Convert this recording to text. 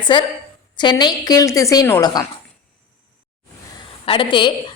Answer Chennai கீழ்த்திசை நூலகம். அடுத்து,